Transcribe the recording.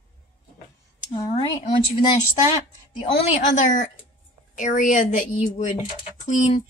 Alright, and once you finish that, the only other area that you would clean